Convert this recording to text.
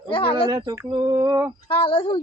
એ હાલ. લે છોકરું. હાલ જ.